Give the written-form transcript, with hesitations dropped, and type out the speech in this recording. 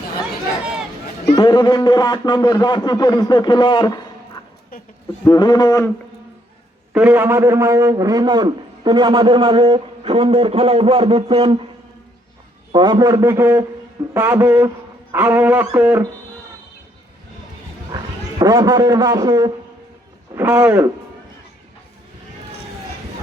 দরিবন্দের 8 নম্বর jersey পরিচিত খেলোয়াড় লিমন, তিনি আমাদের মাঝে রিমন, তিনি আমাদের মাঝে সুন্দর খেলা উপহার দিচ্ছেন। অপরদিকে বাবু আবু বক্কর, রেফারির বাসি ফাউল।